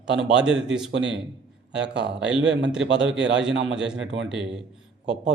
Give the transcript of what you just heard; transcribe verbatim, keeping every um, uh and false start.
తను బాధ్యత తీసుకొని ఆ యొక్క రైల్వే మంత్రి పదవికి రాజీనామా చేసినటువంటి గొప్ప.